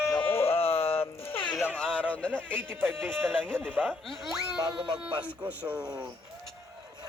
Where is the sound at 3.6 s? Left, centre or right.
Right.